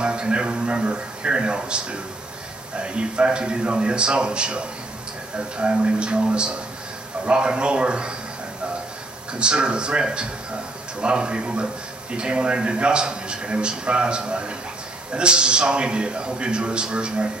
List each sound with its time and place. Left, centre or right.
0.0 s a man's voice: right
9.4 s a man's voice: right